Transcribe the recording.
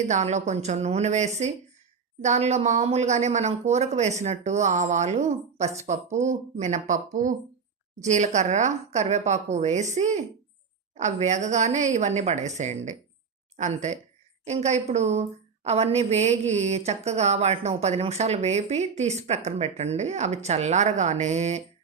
దానిలో కొంచెం నూనె వేసి దానిలో మామూలుగానే మనం కూరకు వేసినట్టు ఆవాలు, పసుపప్పు, మినపప్పు, జీలకర్ర, కరివేపాకు వేసి అవి వేగగానే ఇవన్నీ పడేసేయండి, అంతే. ఇంకా ఇప్పుడు అవన్నీ వేగి చక్కగా వాటిని ఒక 10 నిమిషాలు వేపి తీసి ప్రక్కన పెట్టండి. అవి చల్లారగానే.